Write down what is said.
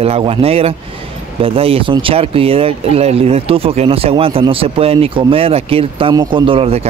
Las aguas negras, ¿verdad? Y es un charco y el estufo que no se aguanta, no se puede ni comer, aquí estamos con dolor de cabeza.